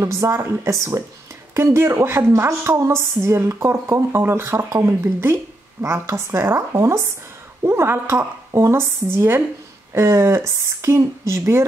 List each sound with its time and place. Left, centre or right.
0.0 s a woman's voice: right